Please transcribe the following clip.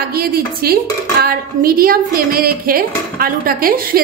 লাগিয়ে দিচ্ছি আর মিডিয়াম ফ্লেমে রেখে আলুটাকে।